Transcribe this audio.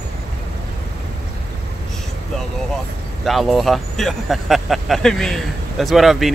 The aloha. The aloha. Yeah. I mean, that's what I've been